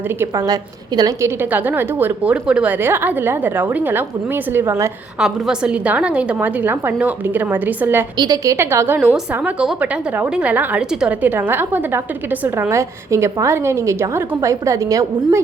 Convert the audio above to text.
கேட்பாங்க. இதெல்லாம் கேட்டுட்டு ககன் வந்து ஒரு போடு போடுவாரு. அதுல அந்த ரவுடிங்கெல்லாம் உண்மையை சொல்லிடுவாங்க. அபூர்வா சொல்லி தான் நாங்கள் இந்த மாதிரிலாம் பண்ணோம் அப்படிங்கிற மாதிரி சொல்ல, இதை கேட்ட ககனும் செம கோவப்பட்ட அந்த ரவுடிங்களெல்லாம் அடிச்சு துரத்திடுறாங்க. அப்போ அந்த டாக்டர் கிட்ட சொல்றாங்க, இங்க பாருங்க, நீங்க யாருக்கும் பயப்படாதீங்க, உண்மை.